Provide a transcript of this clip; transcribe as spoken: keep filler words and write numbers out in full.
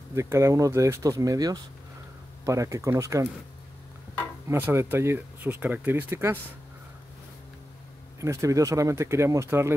De cada uno de estos medios para que conozcan más a detalle sus características. En este video solamente quería mostrarles.